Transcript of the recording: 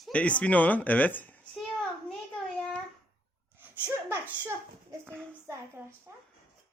E, ismi ne onun? Evet. Şey o, neydi o ya? Şu bak şu. Göstereyim size arkadaşlar.